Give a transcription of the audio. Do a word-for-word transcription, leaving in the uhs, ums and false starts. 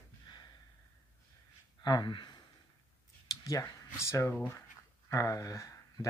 Um, yeah, so, uh,